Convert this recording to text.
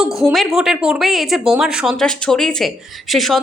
ঘুমের ভোটের পূর্বেই এই যে বোমার সন্ত্রাস ছড়িয়েছে, সেই।